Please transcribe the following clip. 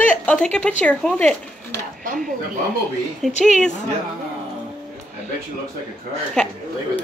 I'll take a picture. Hold it. That bumblebee. The bumblebee. Say cheese. Yeah. I bet you looks like a car. Okay. Play with it.